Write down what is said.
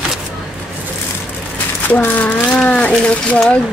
Wah, enak banget.